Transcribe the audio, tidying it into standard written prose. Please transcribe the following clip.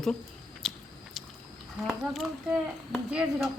ভাজা বলতে যে যেরকম।